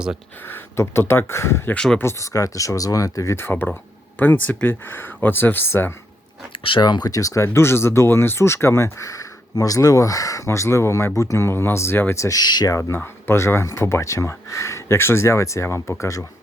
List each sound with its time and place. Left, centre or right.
0.4 s speech: left
1.7 s speech: centre
2.0 s speech: left
3.3 s speech: left
7.0 s speech: left
7.4 s speech: left
12.1 s speech: left
12.9 s speech: left